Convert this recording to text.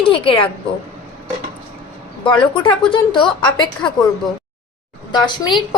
ঢেকে রাখবো। বলক ওঠা পর্যন্ত অপেক্ষা করব। 10 মিনিট।